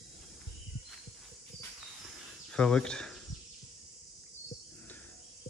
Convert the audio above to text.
Verrückt.